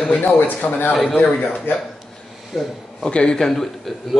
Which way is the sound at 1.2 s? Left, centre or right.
Left.